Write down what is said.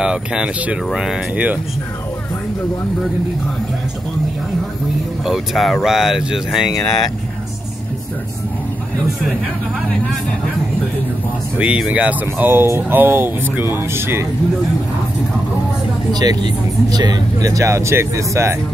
All kind of shit around here. Find the Ron Burgundy podcast on the iHeartRadio. Old Ty Ride is just hanging out. We even got some old school shit. Check it, let y'all check this out.